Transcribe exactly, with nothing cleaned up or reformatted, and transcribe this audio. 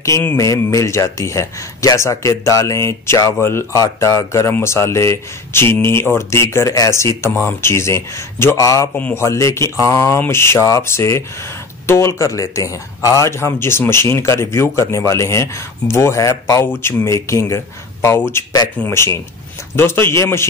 Packing में मिल जाती है, जैसा कि दालें, चावल, आटा, गरम मसाले, चीनी और दीगर ऐसी तमाम चीज़ें जो आप मोहल्ले की आम शॉप से तोल कर लेते हैं। आज हम जिस मशीन का रिव्यू करने वाले हैं वो है pouch making, pouch packing machine. दोस्तों ये मशीन।